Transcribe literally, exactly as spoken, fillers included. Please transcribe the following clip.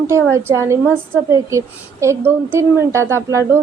ठेवायचे आणि मस्तपैकी एक दोन तीन मिनटात आपला डोसा.